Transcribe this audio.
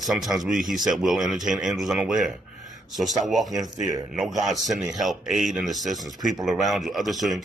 Sometimes he said, we'll entertain angels unaware. So stop walking in fear. Know God sending help, aid, and assistance, people around you, others to